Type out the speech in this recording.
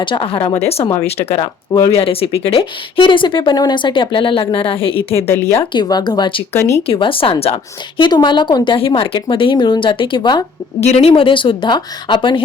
आहारामध्ये समाविष्ट करा. वळूया रेसिपीकडे. ही रेसिपी बनवण्यासाठी आपल्याला लागणार आहे इथे दलिया किंवा गव्हाची कणी किंवा सांजा. ही तुम्हाला कोणत्याही मार्केटमध्येही मिळून जाते किंवा गिरणीमध्ये सुद्धा आपण.